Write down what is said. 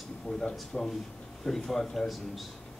Before that was from 35,000.